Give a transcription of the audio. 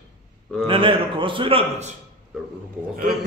Ne, rukovodstvo i radnici. Rukovodstvo.